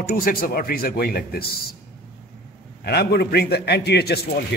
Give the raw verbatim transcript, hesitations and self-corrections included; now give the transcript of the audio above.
Two sets of arteries are going like this. And I'm going to bring the anterior chest wall here.